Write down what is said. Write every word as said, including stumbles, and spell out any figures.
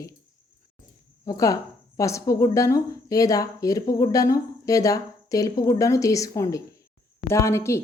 ఒక పసుపు గుడ్డను లేదా ఎరుపు గుడ్డను లేదా తెలుపు గుడ్డను తీసుకోండి. దానికి.